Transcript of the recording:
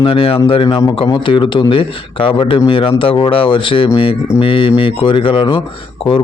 అందరి నమ్మకము తీరుతుంది. కాబట్టి మీరంతా కూడా వచ్చి మీ మీ మీ కోరికలను.